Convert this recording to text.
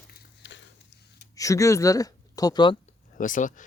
Şu gözleri toprağın mesela.